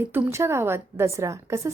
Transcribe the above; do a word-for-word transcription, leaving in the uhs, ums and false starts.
तुमच्या गावात दसरा कसं?